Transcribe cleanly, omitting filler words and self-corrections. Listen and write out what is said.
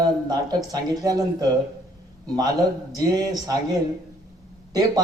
नाटक सांगितल्यानंतर मालक जे सांगेल ते.